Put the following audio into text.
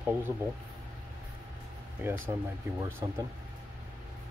Posable. I guess that might be worth something.